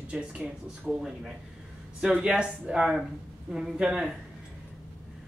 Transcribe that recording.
Just cancel school anyway. So yes, I'm gonna.